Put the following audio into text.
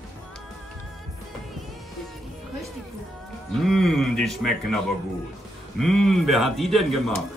Richtig gut. Die schmecken aber gut. Wer hat die denn gemacht?